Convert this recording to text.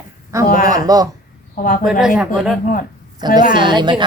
อ้าวบ่ฮ้อนบ่ เพราะว่าเพิ่นว่าให้เปิดให้ฮอด สังกะสีมัน